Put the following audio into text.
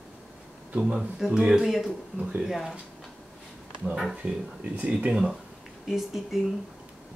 2 months, 2 years. The 2 year two. Okay. Yeah. No, okay. Is he eating or not? Is eating.